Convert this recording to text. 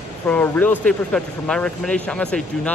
From a real estate perspective, from my recommendation, I'm gonna say do not.